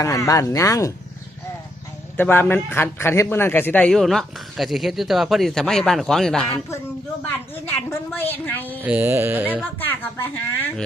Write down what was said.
งานบ้านยัง เออไป แต่ว่ามันขันเฮ็ดมื้อนั้นก็สิได้อยู่เนาะก็สิเฮ็ดอยู่แต่ว่าพอดีสมัยบ้านของนี่ล่ะ เพิ่นอยู่บ้านอื่นอันเพิ่นบ่เฮ็ดให้ เออเออ ก็เลยบ่กล้าเข้าไปหา เอ